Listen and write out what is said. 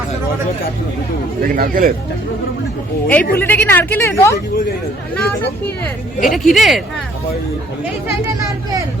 নারকেলের? এই পুলিটা কি নারকেলের গো? এটা ক্ষীরের? এই সাইডে নারকেল।